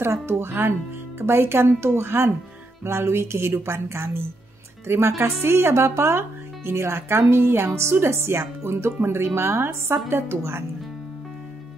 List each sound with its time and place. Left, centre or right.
0.0 s speech: right